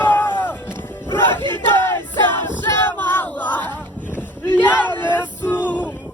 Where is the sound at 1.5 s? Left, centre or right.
Left.